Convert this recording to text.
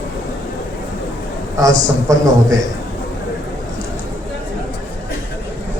आज संपन्न होते.